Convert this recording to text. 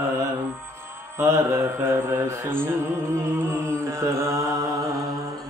Hara Hara Sankara.